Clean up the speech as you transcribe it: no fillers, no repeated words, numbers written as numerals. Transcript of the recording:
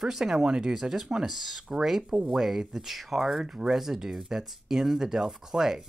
First thing I want to do is I just want to scrape away the charred residue that's in the Delft clay.